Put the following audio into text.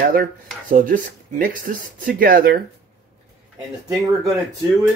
So just mix this together. And the thing we're going to do